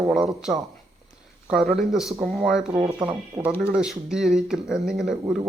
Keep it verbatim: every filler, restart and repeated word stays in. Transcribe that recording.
വളർച്ച, കരളിൻ്റെ സുഗമമായ പ്രവർത്തനം, കുടലുകളെ ശുദ്ധീകരിക്കൽ എന്നിങ്ങനെ ഒരു.